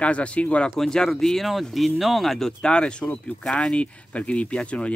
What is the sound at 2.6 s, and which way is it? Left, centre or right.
Speech, centre.